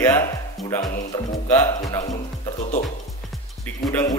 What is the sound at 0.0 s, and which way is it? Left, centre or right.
A man's voice, centre.